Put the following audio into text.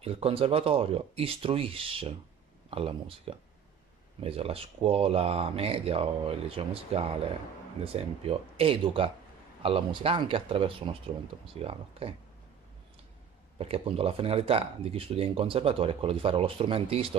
Il conservatorio istruisce alla musica, invece la scuola media o il liceo musicale, ad esempio, educa alla musica anche attraverso uno strumento musicale, ok? Perché appunto la finalità di chi studia in conservatorio è quello di fare lo strumentista.